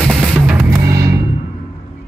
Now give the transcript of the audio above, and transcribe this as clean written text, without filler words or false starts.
(no speech)